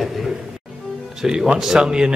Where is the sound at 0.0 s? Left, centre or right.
Centre.